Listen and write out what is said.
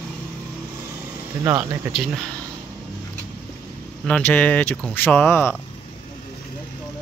Thế nọ này cái chín nó chơi chỉ cũng so.